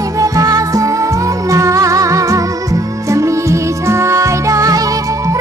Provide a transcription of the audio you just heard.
เวลาแสนนานจะมีชายใด